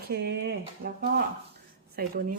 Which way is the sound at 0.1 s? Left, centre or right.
Right.